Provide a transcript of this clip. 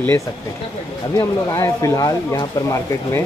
ले सकते हैं। अभी हम लोग आए हैं फ़िलहाल यहाँ पर मार्केट में।